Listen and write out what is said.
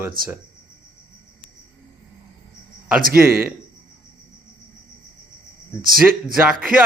হয়েছে। আজকে যে যাকে।